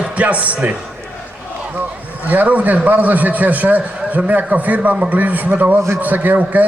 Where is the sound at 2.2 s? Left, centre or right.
Right.